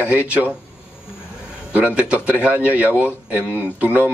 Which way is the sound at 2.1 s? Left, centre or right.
Right.